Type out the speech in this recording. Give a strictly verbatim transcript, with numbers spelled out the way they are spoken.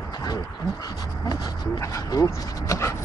شوف شوف.